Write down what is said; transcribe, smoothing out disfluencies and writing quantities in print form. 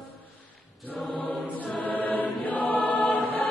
Don't turn your